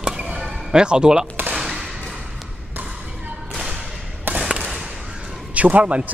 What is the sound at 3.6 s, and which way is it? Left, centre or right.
Whip, centre.